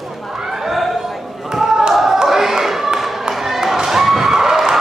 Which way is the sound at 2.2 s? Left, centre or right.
Centre.